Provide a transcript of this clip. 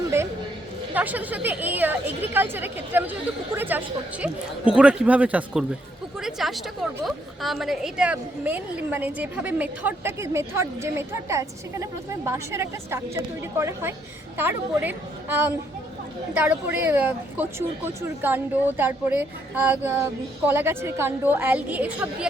তার সাথে সাথে এই এগ্রিকালচারের ক্ষেত্রে আমি যেহেতু পুকুরে চাষ করছি, পুকুরে কিভাবে চাষ করবে? পুকুরে চাষটা করব, মানে এটা মেন মানে যেভাবে যে মেথডটা আছে সেখানে প্রথমে বাঁশের একটা স্ট্রাকচার তৈরি করা হয়, তার উপরে কচুর কাণ্ড, তারপরে কলা গাছের কাণ্ড, অ্যালগি এসব দিয়ে।